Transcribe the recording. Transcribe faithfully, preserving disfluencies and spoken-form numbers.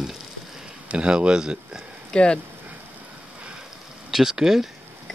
And how was it? Good. Just good?